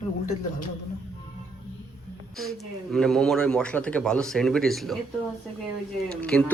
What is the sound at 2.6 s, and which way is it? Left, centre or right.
Speech, centre.